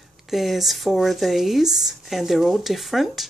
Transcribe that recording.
There's 4 of these and they're all different.